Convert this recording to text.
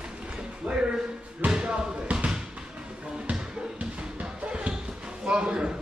Later. Great job today. Welcome.